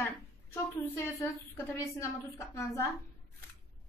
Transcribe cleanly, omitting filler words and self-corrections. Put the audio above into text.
Çok tuzlu seviyorsanız tuz katabilirsiniz ama tuz katmanıza.